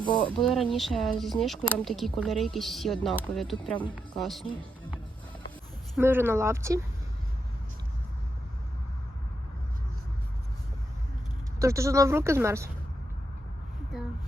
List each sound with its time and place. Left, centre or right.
0.0 s speech: centre
0.3 s speech: centre
3.6 s speech: centre
3.9 s speech: centre
6.0 s speech: centre
11.6 s speech: centre